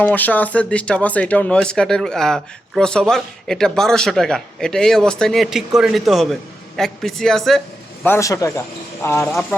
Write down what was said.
সমস্যা আছে, ডিস্টার্ব আছে। এটাও নয়েজ কাটের ক্রস ওভার, এটা 1200 টাকা। এটা এই অবস্থায় নিয়ে ঠিক করে নিতে হবে। এক পিসি আছে, 1200 টাকা। আর আপনার।